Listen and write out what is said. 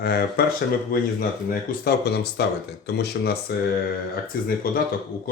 Перше, ми повинні знати, на яку ставку нам ставити, тому що в нас акцизний податок у